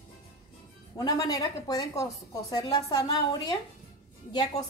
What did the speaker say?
Una manera que pueden cocer la zanahoria ya.